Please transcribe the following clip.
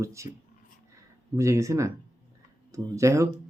করছি, বুঝে গেছে না? তো যাই হোক।